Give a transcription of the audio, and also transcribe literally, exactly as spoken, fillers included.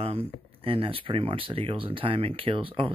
Um, and that's pretty much that he goes in time and kills. Oh,